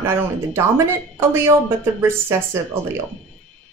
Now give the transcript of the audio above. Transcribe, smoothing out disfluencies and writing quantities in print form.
Not only the dominant allele, but the recessive allele.